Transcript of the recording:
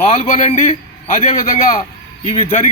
పాల్గొనండి. అదేవిధంగా ఇవి జరిగే.